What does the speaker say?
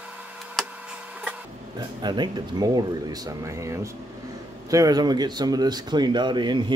I think it's mold release on my hands. So anyways, I'm gonna get some of this cleaned out in here.